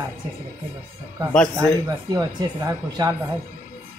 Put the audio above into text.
अच्छे से रखे बस सबका, बस सारी बस्ती और अच्छे से रहे, खुशहाल रहे।